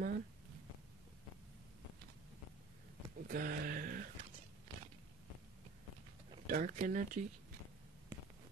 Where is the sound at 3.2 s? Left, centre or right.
Right.